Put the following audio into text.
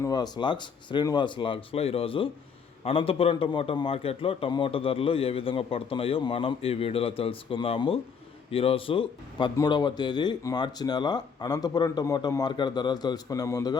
శ్రీనివాస్ లాగ్స్లో ఈరోజు అనంతపురం టమోటా మార్కెట్లో టమోటా ధరలు ఏ విధంగా పడుతున్నాయో మనం ఈ వీడియోలో తెలుసుకుందాము. ఈరోజు 13వ తేదీ మార్చి నెల అనంతపురం టమోటా మార్కెట్ ధరలు తెలుసుకునే ముందుగా.